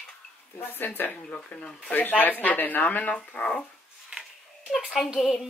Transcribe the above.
Das ist ein Zeichenblock, genau. So, ich schreibe hier den Namen noch drauf. Nichts reingeben.